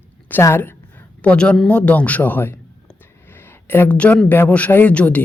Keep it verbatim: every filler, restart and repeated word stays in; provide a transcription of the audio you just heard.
চার, প্রজন্ম ধ্বংস হয়। একজন ব্যবসায়ী যদি।